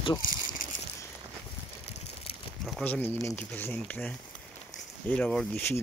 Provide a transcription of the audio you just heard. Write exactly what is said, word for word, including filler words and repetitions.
Qualcosa mi dimentico sempre, i lavori di fine.